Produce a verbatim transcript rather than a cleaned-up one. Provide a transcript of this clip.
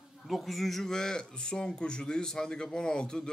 Dokuzuncu ve son koşudayız. Handikap on altı.